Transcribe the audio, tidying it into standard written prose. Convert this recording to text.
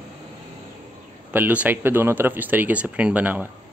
पल्लू side पे दोनों तरफ इस तरीके से प्रिंट बना हुआ है।